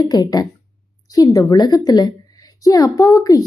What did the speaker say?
கேட்டார். இந்த உலகத்துல என் அப்பாவுக்கு